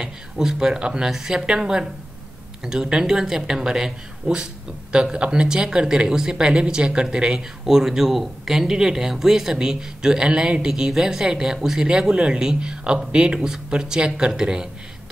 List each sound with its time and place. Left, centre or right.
0.0 s speech: centre
1.1 s a woman's voice: centre